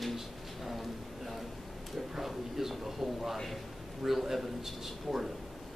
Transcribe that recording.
There probably isn't a whole lot of real evidence to support it.